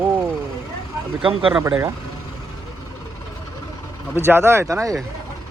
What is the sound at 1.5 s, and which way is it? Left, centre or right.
Speech, centre.